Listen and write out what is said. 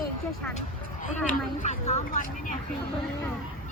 เชื่อฉัน โอเคไหม โอเค